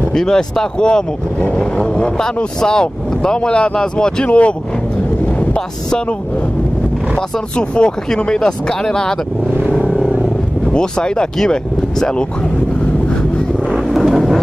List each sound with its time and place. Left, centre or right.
0.1 s speech: centre
1.5 s vehicle: left
2.6 s speech: centre; by 4.6 s left
7.2 s speech: left
10.7 s speech: left
13.7 s vehicle: centre